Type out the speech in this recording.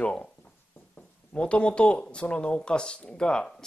もともとその脳下が。